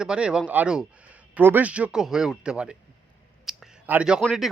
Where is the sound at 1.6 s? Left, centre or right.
Right.